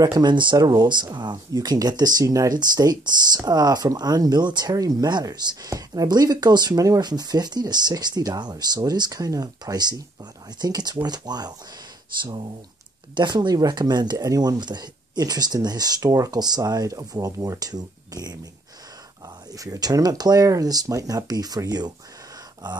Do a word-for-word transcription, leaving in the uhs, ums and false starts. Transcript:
Recommend the set of rules. Uh, you can get this in the United States uh, from On Military Matters. And I believe it goes from anywhere from fifty to sixty dollars. So it is kind of pricey, but I think it's worthwhile. So definitely recommend to anyone with an interest in the historical side of World War Two gaming. Uh, if you're a tournament player, this might not be for you. Uh,